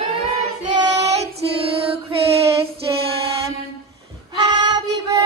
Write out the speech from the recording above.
Birthday to Christian. Happy